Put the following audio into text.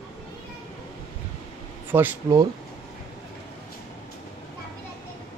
First floor.